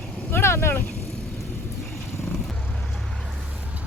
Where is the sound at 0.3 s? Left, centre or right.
Left.